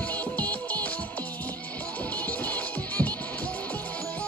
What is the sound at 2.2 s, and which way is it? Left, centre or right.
Music, left.